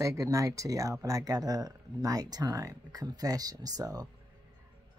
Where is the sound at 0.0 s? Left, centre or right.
Right.